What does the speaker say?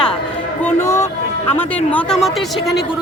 কোনো আমাদের মতামতের সেখানে গুরুত্ব।